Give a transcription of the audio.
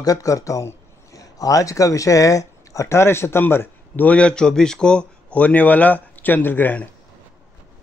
स्वागत करता हूं। आज का विषय है 18 सितंबर 2024 को होने वाला चंद्र ग्रहण।